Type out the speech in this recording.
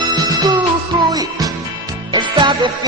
Jujuy está de.